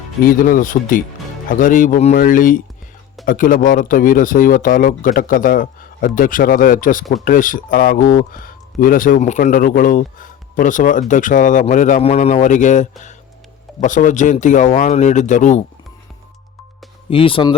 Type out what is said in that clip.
ಈ ದಿನದ ಸುದ್ದಿ. ಹಗರಿಬೊಮ್ಮನಹಳ್ಳಿ ಅಖಿಲ ಭಾರತ ವೀರಶೈವ ತಾಲೂಕು ಘಟಕದ ಅಧ್ಯಕ್ಷರಾದ ಎಚ್.ಎಸ್. ಕೊಟ್ರೇಶ್ ಹಾಗೂ ವೀರಶೈವ ಮುಖಂಡರುಗಳು ಪುರಸಭಾ ಅಧ್ಯಕ್ಷರಾದ ಮರಿರಾಮಣ್ಣನವರಿಗೆ ಬಸವ ಜಯಂತಿಗೆ ಆಹ್ವಾನ ನೀಡಿದ್ದರು. ಈ ಸಂದರ್ಭ.